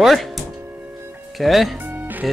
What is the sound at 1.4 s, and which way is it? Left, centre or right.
Speech, centre.